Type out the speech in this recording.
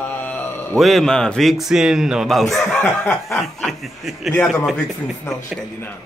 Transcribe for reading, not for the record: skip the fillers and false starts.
We ma vixen na mabouncer. Mimi hata mavixen sina ushikaji nao.